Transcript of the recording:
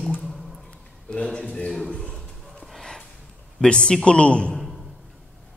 Grande Deus. Versículo.